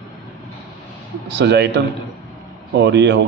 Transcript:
Sagittal और ये हो।